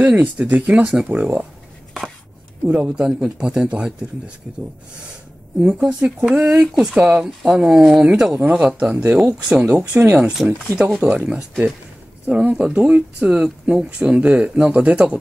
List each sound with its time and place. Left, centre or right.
0.0 s speech: right
1.0 s speech: right
2.6 s speech: centre
5.9 s speech: centre
9.8 s speech: right